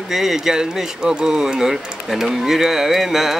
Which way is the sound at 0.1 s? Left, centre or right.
Centre.